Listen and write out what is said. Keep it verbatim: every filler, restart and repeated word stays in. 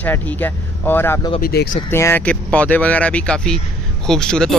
है, ठीक है। और आप लोग अभी देख सकते हैं कि पौधे वगैरह भी काफ़ी खूबसूरत।